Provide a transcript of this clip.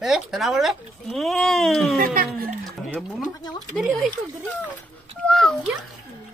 Eh, tanawa be. Diri oy, diri. Wow.